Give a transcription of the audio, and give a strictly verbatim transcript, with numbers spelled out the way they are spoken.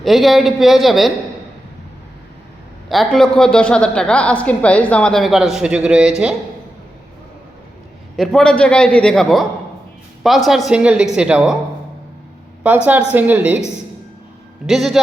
এই গাড়িটি পেয়ে যাবেন এক লক্ষ দশ হাজার টাকা আস্কিং প্রাইস, দামাদামি করার সুযোগ রয়েছে। এরপরে যে গাড়িটি দেখাবো, Pulsar single disc. এটাও Pulsar single disc, digital.